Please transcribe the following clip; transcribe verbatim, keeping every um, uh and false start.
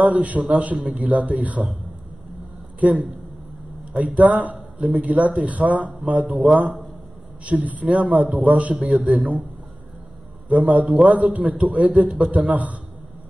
הראשונה של מגילת איכה. כן, הייתה למגילת איכה מהדורה שלפני המהדורה שבידינו, והמהדורה הזאת מתועדת בתנ"ך.